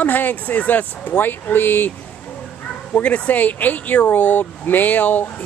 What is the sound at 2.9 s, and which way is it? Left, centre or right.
Speech, left.